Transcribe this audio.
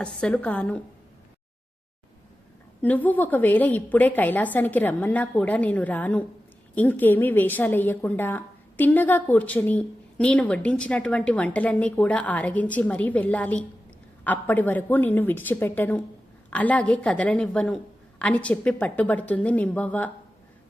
అస్సలు కాను. నువ్వు ఒకవేళ ఇప్పుడే కైలాసానికి రమ్మన్నా కూడా నేను రాను. ఇంకేమీ వేషాలెయ్యకుండా తిన్నగా కూర్చుని నేను వడ్డించినటువంటి వంటలన్నీ కూడా ఆరగించి మరీ వెళ్ళాలి. అప్పటి వరకు నిన్ను విడిచిపెట్టను, అలాగే కదలనివ్వను అని చెప్పి పట్టుబడుతుంది నింబవ్వ.